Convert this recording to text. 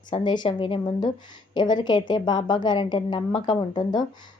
సందేశం వినే ముందు ఎవరికైతే బాబా గారంటే నమ్మకం ఉంటుందో.